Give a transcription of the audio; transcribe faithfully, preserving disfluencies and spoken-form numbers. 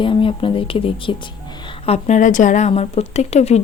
আমি আপনাদেরকে দেখিয়েছি। আপনারা যারা আমার প্রত্যেকটা ভিডিও।